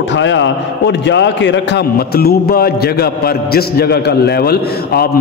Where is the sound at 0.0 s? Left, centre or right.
Left.